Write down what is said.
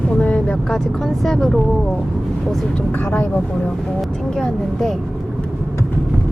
오늘 몇 가지 컨셉으로 옷을 좀 갈아입어 보려고 챙겨왔는데.